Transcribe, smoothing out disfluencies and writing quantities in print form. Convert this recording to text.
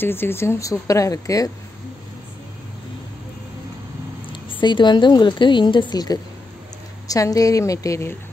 ஜிகு ஜிகு ஜிகுன்னு சூப்பராக இருக்குது. ஸோ இது வந்து உங்களுக்கு இந்த சில்க்கு சந்தேரி மெட்டீரியல்.